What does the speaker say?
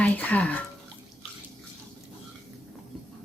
ค่ะ